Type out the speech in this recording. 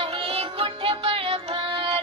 नाही कुठे पळभर.